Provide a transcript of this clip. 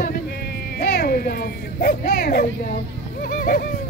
There we go. There we go.